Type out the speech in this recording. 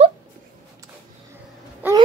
Boop.